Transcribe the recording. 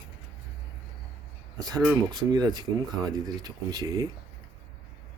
사료를 먹습니다. 지금 강아지들이 조금씩.